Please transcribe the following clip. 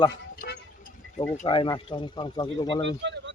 बघू काय नाश्ता सांगतो तुम्हाला मी.